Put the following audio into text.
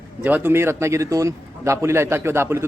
जेव्हा तुम्ही रत्नागिरीतून दापोलीला येता किंवा दापोलीतून.